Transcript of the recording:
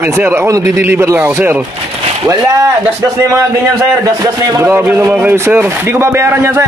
Sir, ako nagdi-deliver lang ako, sir. Wala, gasgas na yung mga ganyan, sir. Gasgas na yung mga ganyan. Grabe naman kayo, sir. Hindi ko babayaran yan, sir.